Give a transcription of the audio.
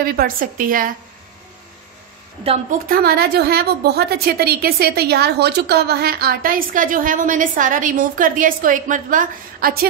भी पड़ सकती है। दमपुख्त हमारा जो है वो बहुत अच्छे तरीके से तैयार हो चुका हुआ है। आटा इसका जो है वो मैंने सारा रिमूव कर दिया। इसको एक मरतबा अच्छे